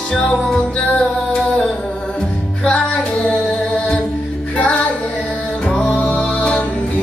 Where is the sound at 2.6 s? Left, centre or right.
Centre.